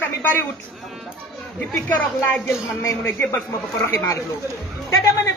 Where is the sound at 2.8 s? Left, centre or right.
Left.